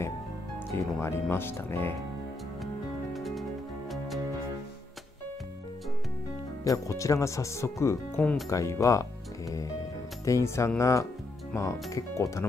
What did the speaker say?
っていうのがありましたね。ではこちらが早速、今回は、店員さんが、結構頼